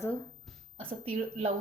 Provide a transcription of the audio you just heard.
असं तीळ लावून.